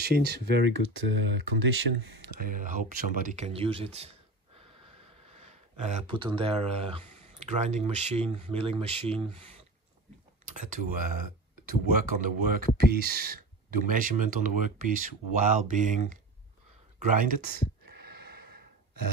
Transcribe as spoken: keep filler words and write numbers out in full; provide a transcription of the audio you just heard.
Machines, very good uh, condition. I uh, hope somebody can use it. Uh, put on their uh, grinding machine, milling machine, uh, to, uh, to work on the workpiece, do measurement on the workpiece while being grinded.